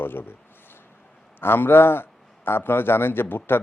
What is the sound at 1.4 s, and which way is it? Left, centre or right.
A man's voice, left.